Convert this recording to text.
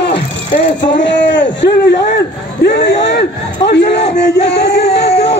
Eso es. ¡Viene Yael! ¡Viene Yael! ¡Viene Yael!